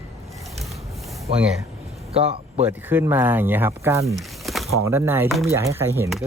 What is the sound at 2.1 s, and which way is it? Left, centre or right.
Speech, right.